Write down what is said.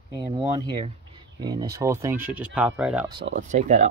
and one here. And this whole thing should just pop right out. So let's take that out.